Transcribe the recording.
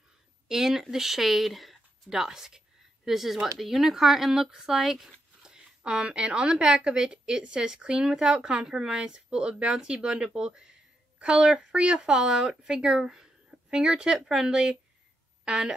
in the shade Dusk. This is what the Unicarton looks like. And on the back of it, it says clean without compromise, full of bouncy, blendable color, free of fallout, fingertip friendly, and